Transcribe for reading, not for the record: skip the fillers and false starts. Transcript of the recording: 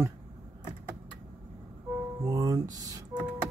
Once.